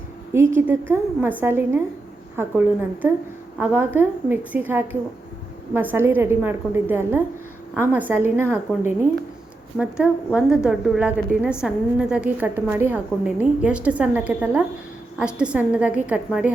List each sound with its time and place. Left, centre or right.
0.3 s a woman's voice: centre
9.7 s a woman's voice: centre